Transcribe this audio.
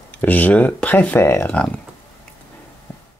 Je préfère.